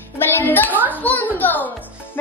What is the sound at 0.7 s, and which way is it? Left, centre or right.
Speech, right.